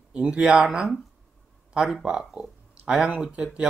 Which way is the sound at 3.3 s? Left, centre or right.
Centre.